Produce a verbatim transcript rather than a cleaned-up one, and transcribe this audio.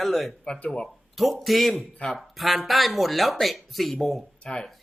นั้นเลย ประจวบ ทุกทีม ครับ ผ่านใต้หมดแล้วเตะสี่โมง ใช่